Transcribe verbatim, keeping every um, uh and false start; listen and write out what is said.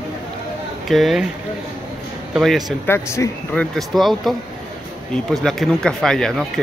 Que te vayas en taxi, rentes tu auto y pues la que nunca falla, ¿no? Que